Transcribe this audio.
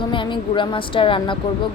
প্রথমে আমি গুঁড়া মাছটা রান্না করব।